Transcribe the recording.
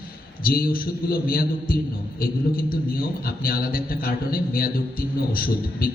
যে ওষুধগুলো মেয়াদ উত্তীর্ণ, এগুলো কিন্তু নিয়ম আপনি আলাদা একটা কার্টনে মেয়াদ উত্তীর্ণ ওষুধ।